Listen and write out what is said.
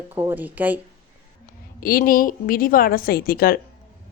கோரிக்கை. இனி விரிவான செய்திகள்.